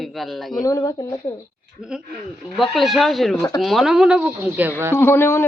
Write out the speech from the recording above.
ভালো লাগে। মনে মনে বকেন না তো? বকলে সরাসরি বক, মনে মনে বকুম কে আবার? মনে মনে।